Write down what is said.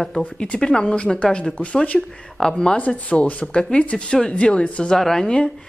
Готов. И теперь нам нужно каждый кусочек обмазать соусом. Как видите, все делается заранее.